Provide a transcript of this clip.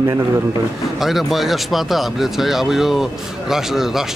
मेहनत गर्नु पर्यो। होइन, म यसमा त हामीले चाहिँ अब यो राष्ट्र।